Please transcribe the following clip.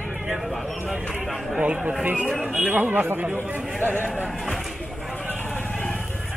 Polputih.